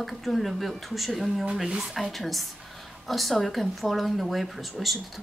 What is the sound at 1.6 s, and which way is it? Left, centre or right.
Speech, centre.